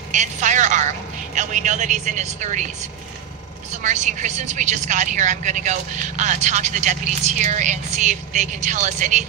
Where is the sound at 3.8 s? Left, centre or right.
Right.